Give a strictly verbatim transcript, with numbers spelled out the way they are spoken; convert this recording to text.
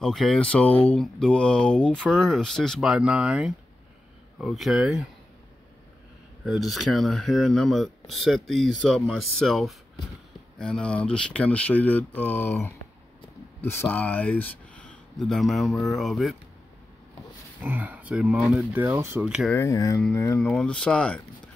Okay, so the uh, woofer is six by nine. Okay. I just kind of here, and I'm gonna set these up myself and uh, just kind of show you the, uh, the size, the diameter of it. Say mounted depth, okay, and then on the side.